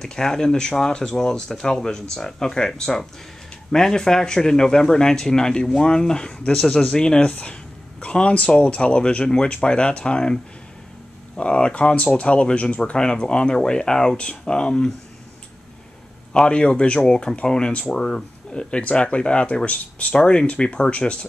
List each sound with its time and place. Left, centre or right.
0.0 s a man's voice: centre
16.3 s speech: centre
18.5 s speech: left